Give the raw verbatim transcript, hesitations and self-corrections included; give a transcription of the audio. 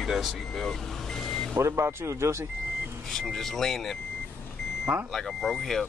That seatbelt. What about you, Juicy? I'm just leaning. Huh? Like a broke hip.